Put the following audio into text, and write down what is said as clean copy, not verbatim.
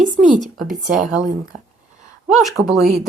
Візьміть, обіцяє Галинка. Важко було їй.